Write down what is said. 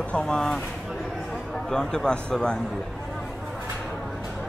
تومن. جام که بسته بندیه.